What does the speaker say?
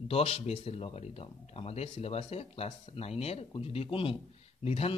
10 বেসের লগারিদম। আমাদের সিলেবাসে ক্লাস 9-এর যদি কোনো নিধান।